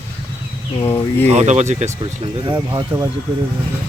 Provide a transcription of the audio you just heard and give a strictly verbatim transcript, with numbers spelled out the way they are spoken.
ও ইয়ে ভাওতাবাজি কেস করেছিলেন, তাই তো? হ্যাঁ, ভাতাবাজি করে।